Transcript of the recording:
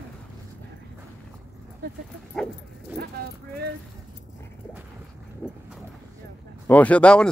Uh-oh, Bruce. Oh shit, that one.